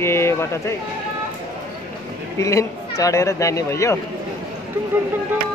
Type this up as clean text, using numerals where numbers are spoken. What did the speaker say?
बाट चाहिँ प्लेन चढेर जाने भयो।